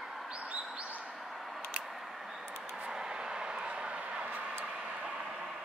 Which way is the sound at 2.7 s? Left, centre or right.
Centre.